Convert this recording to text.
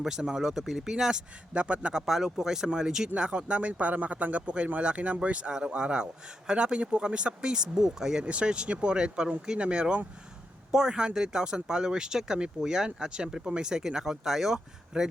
Numbers ng mga Lotto Pilipinas. Dapat nakapollow po kayo sa mga legit na account namin para makatanggap po kayo ng mga lucky numbers araw-araw. Hanapin niyo po kami sa Facebook. Ayan, i-search niyo po Red Parunquin na merong 400,000 followers. Check kami po yan. At syempre po may second account tayo, Red.